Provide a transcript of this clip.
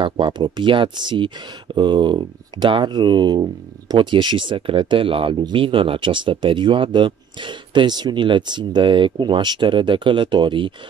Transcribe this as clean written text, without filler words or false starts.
Cu apropiații, dar pot ieși secrete la lumină în această perioadă. Tensiunile țin de cunoaștere, de călătorii.